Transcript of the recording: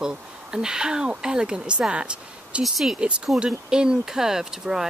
And how elegant is that? Do you see, it's called an incurved variety.